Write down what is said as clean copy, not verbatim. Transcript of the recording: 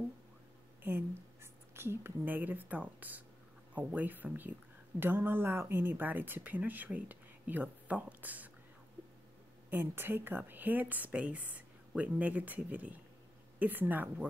And keep negative thoughts away from you. Don't allow anybody to penetrate your thoughts and take up headspace with negativity. It's not worth